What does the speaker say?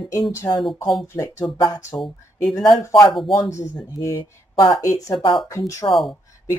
Internal conflict or battle, even though the Five of Wands isn't here, but it's about control.